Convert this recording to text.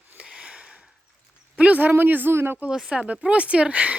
Плюс гармонізую навколо себе простір.